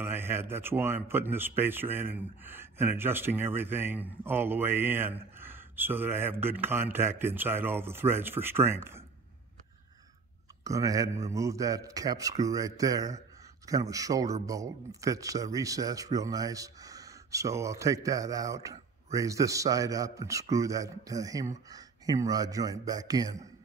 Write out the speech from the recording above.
I had. That's why I'm putting this spacer in and adjusting everything all the way in so that I have good contact inside all the threads for strength. Going ahead and remove that cap screw right there. It's kind of a shoulder bolt, fits a recess real nice. So I'll take that out, raise this side up, and screw that heem rod joint back in.